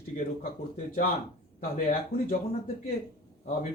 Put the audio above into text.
রক্ষা করতে চান, তাহলে এখনই জগন্নাথ দেবকে।